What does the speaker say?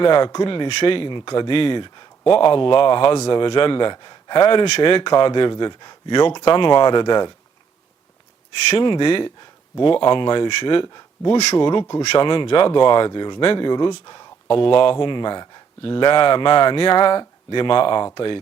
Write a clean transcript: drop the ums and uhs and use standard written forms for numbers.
Ala kulli şeyin kadir. O Allah Azze ve Celle her şeye kadirdir. Yoktan var eder. Şimdi bu anlayışı, bu şuuru kuşanınca dua ediyoruz. Ne diyoruz? Allahümme la mani'a lima a'tayt.